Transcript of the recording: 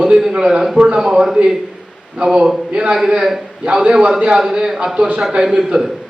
ಮುಂದಿನ ದಿನಗಳಲ್ಲಿ ಅನ್ನಪೂರ್ಣಮ್ಮ ವರದಿ ನಾವು ಏನಾಗಿದೆ, ಯಾವುದೇ ವರದಿ ಆಗದೆ 10 ವರ್ಷ ಟೈಮ್ ಇರ್ತದೆ.